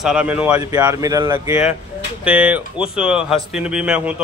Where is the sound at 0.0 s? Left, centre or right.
Centre.